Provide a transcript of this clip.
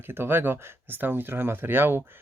Rakietowego. Zostało mi trochę materiału.